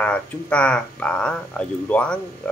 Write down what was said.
Chúng ta đã dự đoán.